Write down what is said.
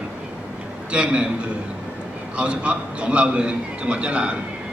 แจ้งในอำเภอ เอาเฉพาะของเราเลยจังหวัดยะลา